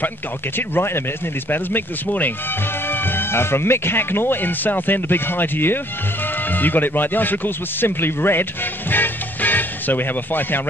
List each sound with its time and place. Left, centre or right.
0.6 s speech: left
1.5 s speech: left
2.9 s speech: left
6.5 s speech: left
8.9 s music: left